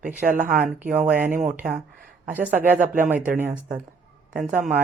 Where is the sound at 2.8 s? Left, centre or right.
Right.